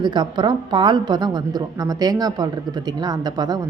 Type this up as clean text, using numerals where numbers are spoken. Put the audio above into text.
அதுக்கப்புறம் பால் பதம் வந்துடும். நம்ம தேங்காய் பால் இருக்குது பார்த்திங்களா, அந்த பதம்.